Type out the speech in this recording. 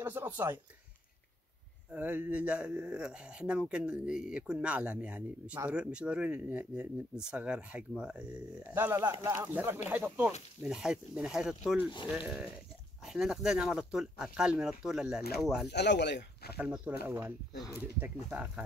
نفس الوقت صحيح. لا، إحنا ممكن يكون معلم يعني، مش ضروري نصغر حجم. لا لا لا لا، أنا أقصد لك من حيث الطول. من حيث الطول، إحنا نقدر نعمل الطول أقل من الطول الأول. الأول أيوه. أقل من الطول الأول، التكلفة أقل.